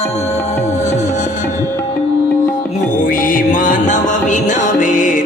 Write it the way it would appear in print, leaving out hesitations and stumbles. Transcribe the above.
ఓయి మానవ వినవే.